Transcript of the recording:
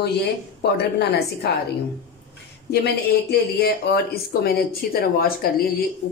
ये पाउडर बनाना सिखा रही हूँ। ये मैंने एक ले लिया है और इसको मैंने अच्छी तरह वॉश कर लिया। ये।